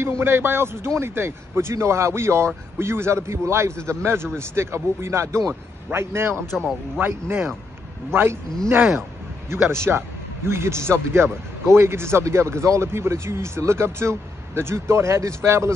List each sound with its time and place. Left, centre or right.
0.0 s a man's voice: right
6.5 s speech: centre
7.0 s a man's voice: right
9.7 s speech: right